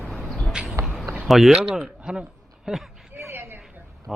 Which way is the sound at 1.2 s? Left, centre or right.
Centre.